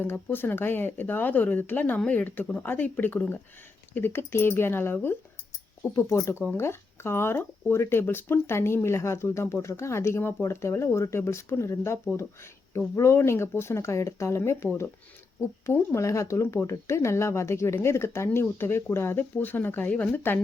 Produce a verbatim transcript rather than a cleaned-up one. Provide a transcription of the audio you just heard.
பூசணிக்காய் ஏதாவது ஒரு விதத்தில் நம்ம எடுத்துக்கணும். அதை இப்படி கொடுங்க. இதுக்கு தேவையான அளவு உப்பு போட்டுக்கோங்க. காரம் ஒரு டேபிள் ஸ்பூன் தனி மிளகாத்தூள் தான் போட்டிருக்கேன். அதிகமாக போட தேவையில்ல, ஒரு டேபிள் ஸ்பூன் இருந்தால் போதும். எவ்வளோ நீங்கள் பூசணிக்காய் எடுத்தாலுமே போதும். உப்பும் மிளகாத்தூளும் போட்டுட்டு நல்லா வதக்கி விடுங்க. இதுக்கு தண்ணி ஊற்றவே கூடாது. பூசணிக்காய் வந்து தண்ணி.